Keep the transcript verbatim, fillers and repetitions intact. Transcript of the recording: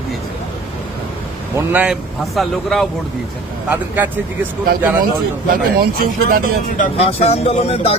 দিয়েছে, বন্যায় ভাষা লোকরাও ভোট দিয়েছেন। তাদের কাছে জিজ্ঞেস করুন যারা কালকে মঞ্চে জল কালকে মঞ্চে উঠে দাঁড়িয়ে আছে। ভাষা আন্দোলনের ডাক।